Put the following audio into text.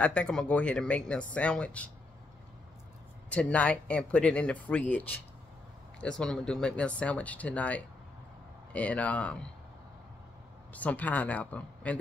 I think I'm going to go ahead and make me a sandwich tonight and put it in the fridge. That's what I'm going to do, make me a sandwich tonight and some pineapple. And